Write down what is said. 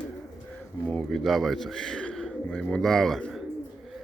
Mówi, dawaj coś. No i mu dałem.